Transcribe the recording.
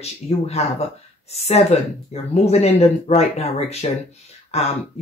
You have 7. You're moving in the right direction.